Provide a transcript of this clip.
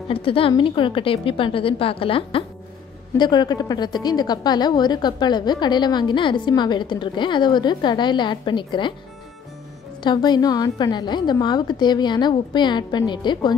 அடுத்தது அம்மினி கொழுக்கட்டை எப்படி பண்ணுறதுன்னு பார்க்கலாம். இந்த கொழுக்கட்டை பண்ணுறதுக்கு இந்த கப்பால் ஒரு கப் அளவு கடையில் வாங்கின அரிசி மாவு எடுத்துகிட்டு இருக்கேன். அதை ஒரு கடாயில் ஆட் பண்ணிக்கிறேன். ஸ்டவ்வை இன்னும் ஆன் பண்ணலை. இந்த மாவுக்கு தேவையான உப்பையும் ஆட் பண்ணிவிட்டு கொஞ்சம்